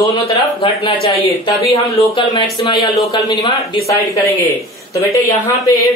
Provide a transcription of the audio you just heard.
दोनों तरफ घटना चाहिए, तभी हम लोकल मैक्सिमा या local minima decide करेंगे। तो बेटे यहाँ पे